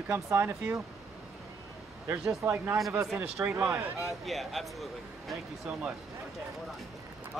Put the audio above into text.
Come sign a few? There's just like 9 of us in a straight line. Yeah, absolutely. Thank you so much. Okay, hold on.